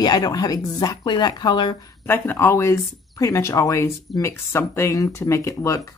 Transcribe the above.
I don't have exactly that color, but I can always, pretty much always mix something to make it look